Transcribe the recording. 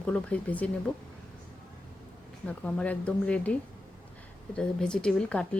ভেজে নেব। দেখো আমার একদম রেডি। এটা ভেজিটেবল কাটলেট।